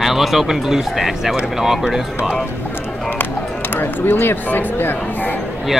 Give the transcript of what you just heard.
I almost opened BlueStacks. That would have been awkward as fuck. Alright, so we only have 6 decks. Yeah.